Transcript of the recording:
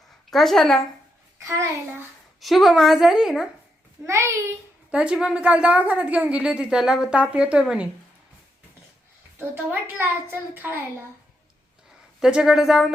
कशाला? खेळायला. शुभम आजारी आहे ना? नाही. त्याची मम्मी काल दवाखान्यात घेऊन गेली होती त्याला, ताप येतोय म्हणे. तो तर म्हटला चल खेळायला. त्याच्याकडे जाऊन.